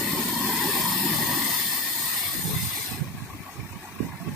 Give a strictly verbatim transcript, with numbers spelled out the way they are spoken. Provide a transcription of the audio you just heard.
(no speech)